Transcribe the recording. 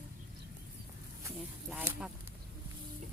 นี่หลายครับ